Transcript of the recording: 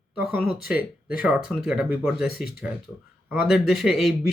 তখন হচ্ছে দেশের অর্থনীতি একটা বিপর্যয় সৃষ্টি হয়। তো আমাদের দেশে এই